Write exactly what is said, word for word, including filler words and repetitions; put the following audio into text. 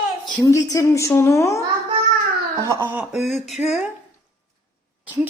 Kim getirmiş onu? Baba. Aa, Öykü. Kim